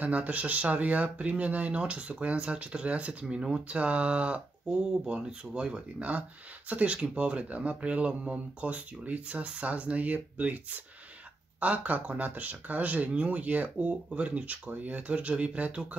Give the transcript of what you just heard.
Nataša Šavija primljena je noćas oko 1 sat 40 minuta u bolnicu Vojvodina sa teškim povredama, prelomom kostiju lica, saznaje Blic. A kako Nataša kaže, nju je u Vrnjačkoj tvrđavi pretukao.